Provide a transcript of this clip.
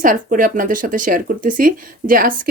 Serve করে আপনাদের সাথে শেয়ার করতেছি যে আজকে।